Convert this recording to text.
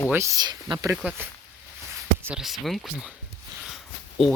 Ось, наприклад. Зараз вимкну.